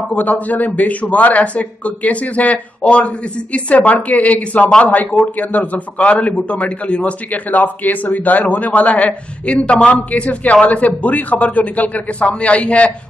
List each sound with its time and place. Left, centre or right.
0.1 s a man's voice: left
7.6 s a man's voice: left